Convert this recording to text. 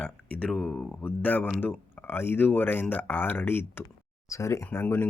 ಇದ್ರ ಉದ್ದ ಬಂದು 5.5ರಿಂದ 6 ಅಡಿ ಇತ್ತು. ಸರಿ, ನಂಗೂ.